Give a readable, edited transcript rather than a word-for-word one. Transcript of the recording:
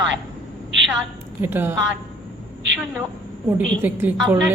এটা ওটিপিতে ক্লিক করলে।